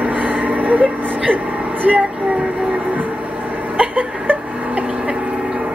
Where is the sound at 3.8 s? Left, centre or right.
Right.